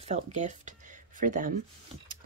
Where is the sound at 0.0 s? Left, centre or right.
Right.